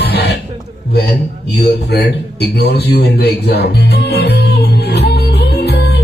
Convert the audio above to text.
When your friend ignores you in the exam.